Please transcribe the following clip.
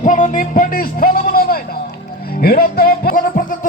నింపండి స్థలములో నాయన. ప్రతి.